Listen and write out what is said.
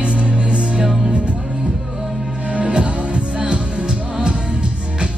To this young warrior without the sound of guns.